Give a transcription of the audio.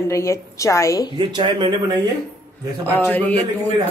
बन रही है चाय। ये चाय मैंने बनाई है, जैसे और ये दूध।